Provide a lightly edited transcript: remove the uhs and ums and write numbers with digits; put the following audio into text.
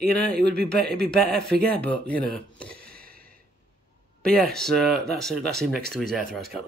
You know, it would be better, it'd be better figure, but you know. But yeah, so that's him next to his Earthrise counterpart.